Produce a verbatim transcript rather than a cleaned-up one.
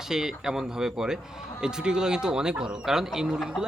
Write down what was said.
এমনভাবে পড়ে। এই ঝুঁটিগুলো কিন্তু অনেক বড়, কারণ এই মুরগিগুলো।